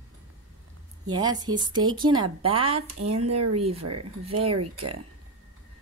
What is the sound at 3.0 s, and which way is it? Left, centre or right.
Speech, right.